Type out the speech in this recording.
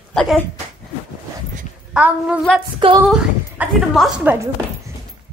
Okay. Let's go. I think the master bedroom.